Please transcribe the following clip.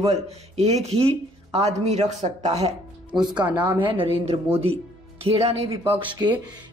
केवल एक ही आदमी रख सकता है, उसका नाम है नरेंद्र मोदी। खेड़ा ने विपक्ष के